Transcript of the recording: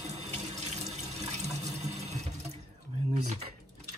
Майонезик.